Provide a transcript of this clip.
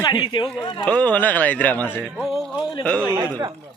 ও, অনেক খেলাইতরা মাছে। ও, দেখো।